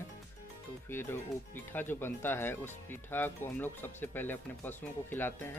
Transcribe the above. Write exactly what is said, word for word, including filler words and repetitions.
तो फिर वो पीठा जो बनता है उस पीठा को हम लोग सबसे पहले अपने पशुओं को खिलाते हैं।